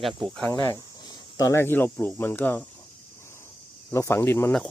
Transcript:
การปลูกครั้งแรก ตอนแรกที่เราปลูกมันก็ เราฝังดินมันนะ